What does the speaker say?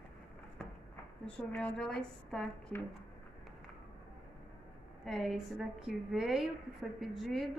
Deixa eu ver onde ela está aqui. É, esse daqui veio, que foi pedido.